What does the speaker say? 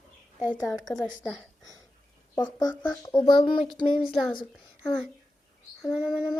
Evet arkadaşlar. Bak bak bak, o balona gitmemiz lazım. Hemen. Hemen hemen hemen.